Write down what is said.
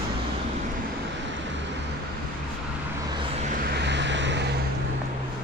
(no speech)